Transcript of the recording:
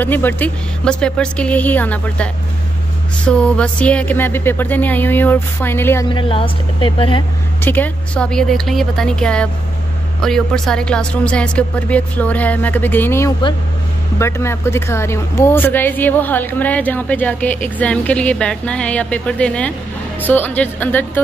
नहीं पड़ती, बस पेपर्स के लिए ही आना पड़ता है। सो बस ये है कि मैं अभी पेपर देने आई हुई हूँ और फाइनली आज मेरा लास्ट पेपर है, ठीक है। सो आप ये देख लें, ये पता नहीं क्या है अब। और ये ऊपर सारे क्लासरूम्स हैं, इसके ऊपर भी एक फ्लोर है। मैं कभी गई नहीं हूँ ऊपर, बट मैं आपको दिखा रही हूँ वो। तो गाइज़ ये वो हॉल कमरा है जहाँ पे जाके एग्ज़ाम के लिए बैठना है या पेपर देने हैं। सो अंदर तो।